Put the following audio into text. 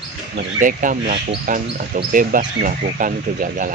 Merdeka melakukan atau bebas melakukan kegagalan.